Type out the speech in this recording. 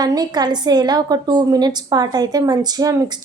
అన్నీ కలిసేలా ఒక 2 మినిట్స్ పాటు అయితే మంచిగా మిక్స్.